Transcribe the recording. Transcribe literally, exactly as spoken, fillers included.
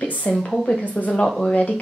It simple because there's a lot already.